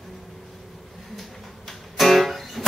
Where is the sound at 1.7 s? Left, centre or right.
Centre.